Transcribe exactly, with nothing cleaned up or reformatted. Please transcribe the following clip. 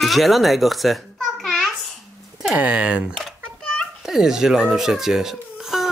Zielonego chcę. Pokaż. Ten. Ten jest zielony przecież.